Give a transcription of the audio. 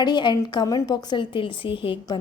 ಮಾಡಿ and comment ಬಾಕ್ಸಲ್ಲಿ ತಿಳಿಸಿ ಹೇಗೆ ಬಂತು.